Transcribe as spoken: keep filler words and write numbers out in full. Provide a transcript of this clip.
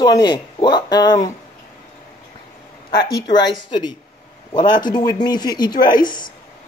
One here. What? Um, I eat rice today. What that have to do with me if you eat rice?